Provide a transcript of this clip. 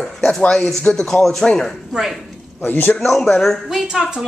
That's why it's good to call a trainer. Right. Well, you should have known better. We talked to